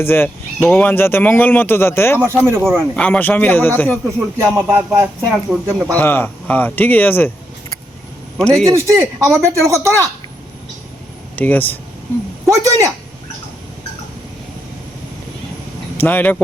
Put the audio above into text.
যে ভগবান যাতে মঙ্গল মতো যাতে আমার স্বামীর ঘর আনে। আমার স্বামীর যাতে। কি আমার নাতি শরীর কি আমার বা সেরাল শরীর যেমন ভালো। হ্যাঁ হ্যাঁ, ঠিকই আছে। মানে এই জিনিসটি আমার বেটের কত না। ঠিক আছে। কইতই না। না, এটা।